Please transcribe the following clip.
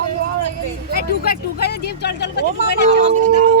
এই টুকাই টুকাই জিভ চল চল করছে, টুকাই।